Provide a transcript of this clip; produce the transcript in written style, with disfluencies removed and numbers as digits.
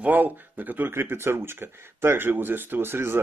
Вал, на который крепится ручка. Также его здесь его срезаем.